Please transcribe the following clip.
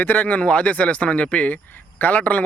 వ్యతిరేకంగా నువ్వు ఆదేశాలు ఇస్తున్నావని చెప్పి కలెక్టర్లను.